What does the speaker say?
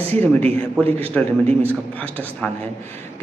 ऐसी रेमेडी है, polycrystal remedy में इसका फर्स्ट स्थान है।